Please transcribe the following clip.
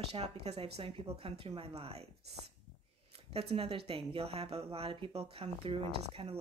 Push out because I have so many people come through my lives. That's another thing. You'll have a lot of people come through and just kind of